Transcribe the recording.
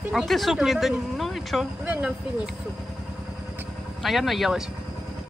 А ты суп не... Ну и чё? When finish soup. А я наелась.